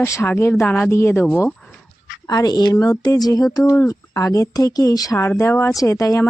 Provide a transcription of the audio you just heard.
শাকের দানা দিয়ে দেবো। আর এর মধ্যে যেহেতু আগের থেকেই সার দেওয়া আছে, তাই আমার।